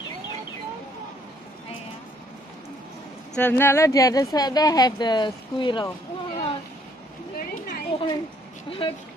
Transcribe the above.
Janela the other side there have the squirrel. Very nice.